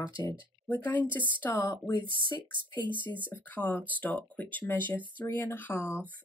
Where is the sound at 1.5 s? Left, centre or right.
Left.